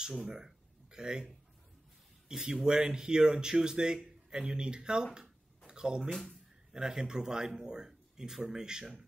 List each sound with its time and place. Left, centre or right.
0.2 s speech: centre
2.2 s speech: centre
4.4 s speech: right
5.7 s a sound: centre
6.2 s speech: centre